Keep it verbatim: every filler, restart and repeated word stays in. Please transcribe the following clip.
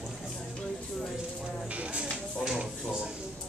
Way too many, yeah. Oh no, so.